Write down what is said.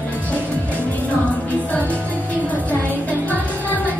ใช่จำเป็นไม่งอไม่สนทั้งที่หัวใจแต่มันและมัน